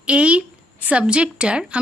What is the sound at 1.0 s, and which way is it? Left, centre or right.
Speech, right.